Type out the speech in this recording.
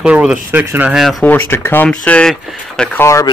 With a 6.5 horse Tecumseh. The carb